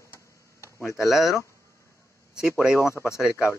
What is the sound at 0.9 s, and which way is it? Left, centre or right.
Speech, centre.